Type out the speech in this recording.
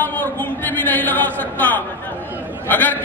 और गुमटी भी नहीं लगा सकता। अगर।